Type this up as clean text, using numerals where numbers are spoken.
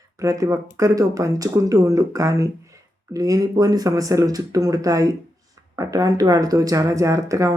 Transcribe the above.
ప్రతి ఒక్కరితో పంచుకుంటూ ఉండు. కానీ లేనిపోని సమస్యలు చుట్టుముడతాయి. అట్లాంటి వాళ్ళతో చాలా జాగ్రత్తగా.